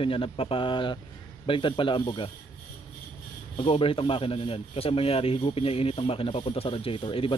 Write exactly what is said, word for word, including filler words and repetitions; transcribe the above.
Niya, napapabaliktad pala ang buga. Mag-overheat ang makina niya yan. Kasi ang mangyayari, higupin niya yung init ng makina papunta sa radiator. Eh di ba?